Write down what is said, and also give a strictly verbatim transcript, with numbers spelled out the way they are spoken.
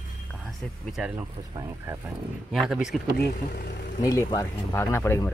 कहाँ से बेचारे लोग खोज पाएंगे, खा पाएंगे। यहाँ का बिस्किट को दिए कि नहीं ले पा रहे हैं, भागना पड़ेगा मेरे।